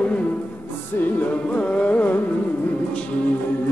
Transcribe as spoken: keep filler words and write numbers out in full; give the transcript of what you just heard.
Silemem ki.